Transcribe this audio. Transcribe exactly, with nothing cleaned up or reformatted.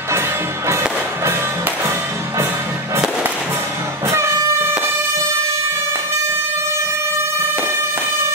(no speech)